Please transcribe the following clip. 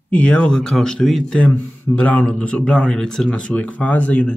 I evo ga, kao što vidite, brown, odnosno brown ili crna su uvek faza i one.